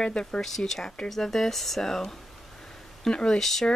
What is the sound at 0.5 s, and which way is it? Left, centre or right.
Speech, centre.